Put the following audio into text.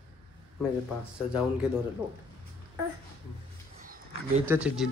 मेरे पास से जाओ उनके धोरे लोट। गई तो।